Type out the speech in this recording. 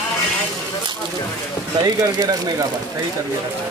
सही करके रखने का भाई, सही करके रखने।